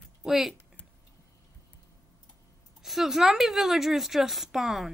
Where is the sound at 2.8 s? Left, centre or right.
Centre.